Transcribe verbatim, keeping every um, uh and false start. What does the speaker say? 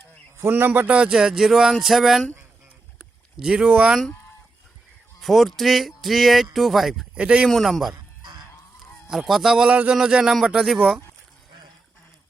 Phone নাম্বারটা হচ্ছে zero one seven zero one four three three eight two five, এটা imo number. আর কথা বলার জন্য যে নাম্বারটা দিব।